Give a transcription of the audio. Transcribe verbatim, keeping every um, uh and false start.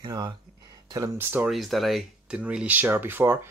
You know, tell him stories that I didn't really share before.